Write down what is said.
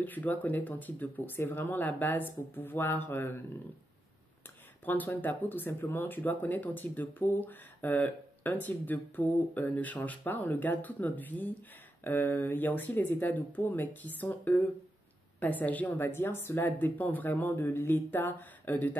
Tu dois connaître ton type de peau. C'est vraiment la base pour pouvoir prendre soin de ta peau, tout simplement. Tu dois connaître ton type de peau. Un type de peau ne change pas, on le garde toute notre vie. Il y a aussi les états de peau, mais qui sont, eux, passagers, on va dire. Cela dépend vraiment de l'état de ta